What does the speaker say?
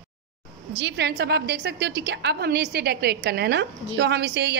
जी friends, अब आप देख सकते हो, ठीक है। अब हमने इसे डेकोरेट करना है ना, तो हम इसे।